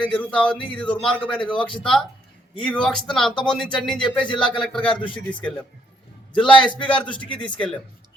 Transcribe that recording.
జరుగుతూ ఉంది. ఇది దుర్మార్గమైన వివక్షత. ఈ వివక్షతను అంతమొందించండి అని చెప్పి జిల్లా కలెక్టర్ గారి దృష్టికి తీసుకెళ్ళాం, జిల్లా ఎస్పీ గారి దృష్టికి తీసుకెళ్ళాం.